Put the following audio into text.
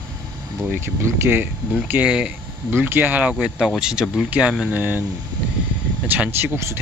뭐 이렇게 묽게 하라고 했다고 진짜 묽게 하면은 잔치국수.